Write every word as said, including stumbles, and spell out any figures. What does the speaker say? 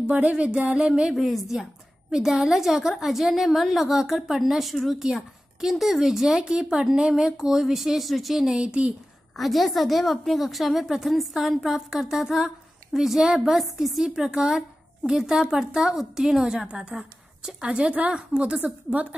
बड़े विद्यालय में भेज दिया। विद्यालय जाकर अजय ने मन लगाकर पढ़ना शुरू किया, किंतु विजय की पढ़ने में कोई विशेष रुचि नहीं थी। अजय सदैव अपनी कक्षा में प्रथम स्थान प्राप्त करता था। विजय बस किसी प्रकार गिरता पड़ता उत्तीर्ण हो जाता था। जो अजय था वो तो सब बहुत।